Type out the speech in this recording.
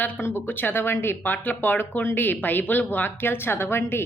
అర్పణ బుక్ చదవండి, పాటలు పాడుకోండి, బైబిల్ వాక్యాలు చదవండి.